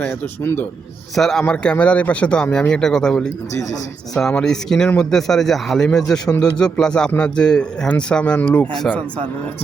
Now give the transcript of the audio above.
এত সুন্দর। স্যার, আমার ক্যামেরার এই পাশে তো আমি একটা কথা বলি। জি জি। স্যার, আমার স্ক্রিনের মধ্যে স্যার এই যে হালিমের যে সৌন্দর্য প্লাস আপনার যে handsome and look sir.